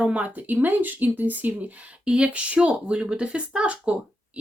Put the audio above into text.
Аромати, і менш інтенсивні. І якщо ви любите фісташку,